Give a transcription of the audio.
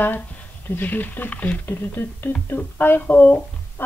Ay, jo.